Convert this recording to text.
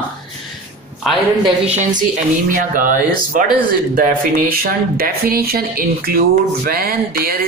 Iron deficiency anemia, guys, what is it definition? Definition include when there